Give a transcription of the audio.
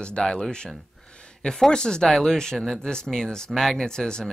Dilution. If force is dilution, then this means magnetism